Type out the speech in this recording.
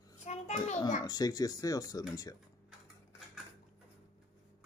షేక్ చేస్తే వస్తుంది మంచిగా.